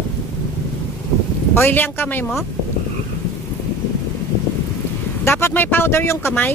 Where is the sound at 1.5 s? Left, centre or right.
Left.